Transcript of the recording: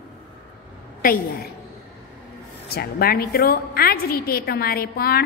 તૈયાર. ચાલો બાળમિત્રો, આ જ રીતે તમારે પણ.